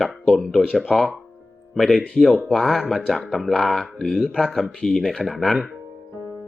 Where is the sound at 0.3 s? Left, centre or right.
Centre.